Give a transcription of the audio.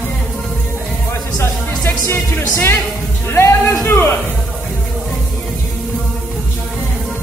Ouais, c'est ça, si t'es sexy, tu le sais, lève le genou.